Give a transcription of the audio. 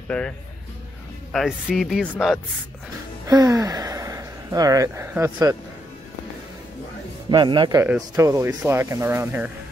There. I see these nuts. Alright, that's it. Man, NECA is totally slacking around here.